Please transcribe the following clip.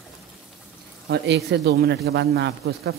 और 1 से 2 मिनट के बाद मैं आपको इसका